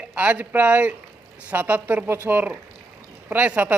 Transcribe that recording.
আজ প্রায় 77 বছর, প্রায়।